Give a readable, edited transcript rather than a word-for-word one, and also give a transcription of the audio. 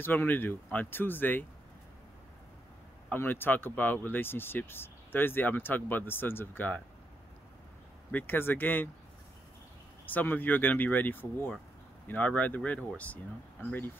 Here's what I'm going to do. On Tuesday, I'm going to talk about relationships. Thursday, I'm going to talk about the sons of God. Because again, some of you are going to be ready for war. You know, I ride the red horse, you know. I'm ready.